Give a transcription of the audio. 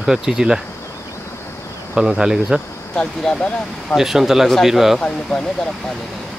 चिचिला फल्न थालेको छ। यो सुन्तलाको बिरुवा हो। फल्नुपर्ने तर फलेन।